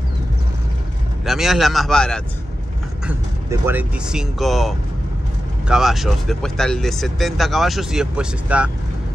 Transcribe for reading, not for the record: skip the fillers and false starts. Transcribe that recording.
La mía es la más barata, de 45 caballos. Después está el de 70 caballos y después está